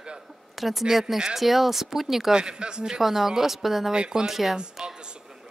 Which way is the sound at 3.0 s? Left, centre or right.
Centre.